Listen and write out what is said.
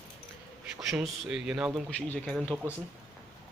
Şu kuşumuz, yeni aldığım kuş iyice kendini toplasın.